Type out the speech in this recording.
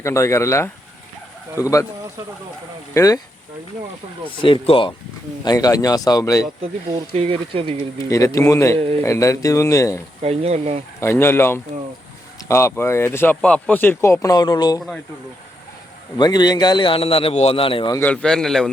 ഉണ്ടായിക്കാറല്ല ഏത് ശരിക്കോ? അതിന് കഴിഞ്ഞ മാസം ആവുമ്പളേ. പദ്ധതി പൂർത്തീകരിച്ച തീയതി. 23, 2003. കഴിഞ്ഞ കൊല്ലം. കഴിഞ്ഞ കൊല്ലം. ആ, അപ്പൊ ഏകദേശം അപ്പൊ ശരിക്കും ഓപ്പൺ ആവണുള്ളൂ. ആയിട്ടുള്ളൂ. ഇവൻക്ക് ബിയങ്കാല് കാണുന്ന പറഞ്ഞ് പോകുന്നതാണ്. ഇവൻ ഗൾഫുകാരനല്ലേ.